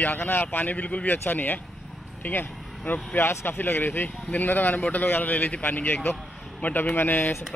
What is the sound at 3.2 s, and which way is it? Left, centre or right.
Speech, left.